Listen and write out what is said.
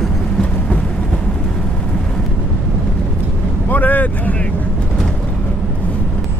Morning! Morning.